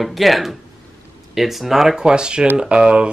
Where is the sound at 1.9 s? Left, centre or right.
Right.